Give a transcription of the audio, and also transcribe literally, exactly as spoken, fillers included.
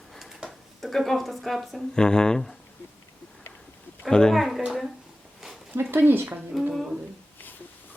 Така кофта з капцем. Угу. Така Один. легенька йде. Як тонічка ніби Мгм. водою.